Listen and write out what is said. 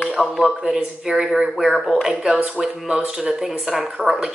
A look that is very, very wearable and goes with most of the things that I'm currently